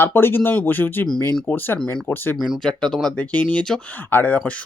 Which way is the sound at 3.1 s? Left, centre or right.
Centre.